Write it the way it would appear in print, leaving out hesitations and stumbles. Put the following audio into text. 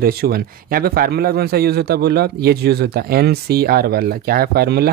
1। यहाँ पे फार्मूला कौन सा यूज़ होता बोलो आप, ये यूज़ होता NCR वाला। क्या है फार्मूला?